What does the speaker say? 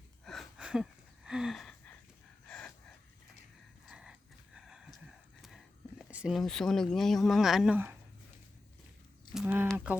Sinusunog niya yung mga ano, mga.